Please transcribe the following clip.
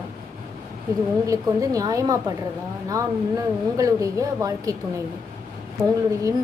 இது உங்களுக்கு வந்து நியாயமாக படுறதா? நான் உங்களுடைய வாழ்க்கை துணைவி, உங்களுடைய.